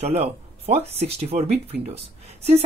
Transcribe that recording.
Installer for 64-bit Windows. Since